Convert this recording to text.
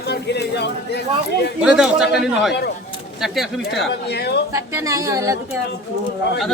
বলে দাও, চারটা নিলে হয়, চারটে 120 টাকা। চারটে নাই, হইলে দুটো আছে।